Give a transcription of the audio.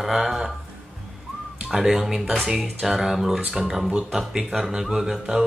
Ada yang minta sih cara meluruskan rambut, tapi karena gue gak tahu.